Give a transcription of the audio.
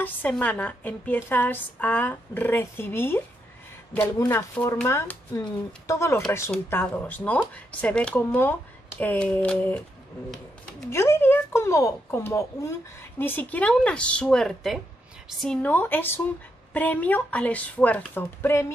Semana empiezas a recibir de alguna forma todos los resultados, ¿no? Se ve como, yo diría como un, ni siquiera una suerte, sino es un premio al esfuerzo, premio.